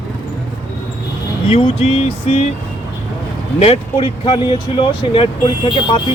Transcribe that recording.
UGC net পরীক্ষা নিয়েছিল, সেই নেট পরীক্ষাকে বাতিল।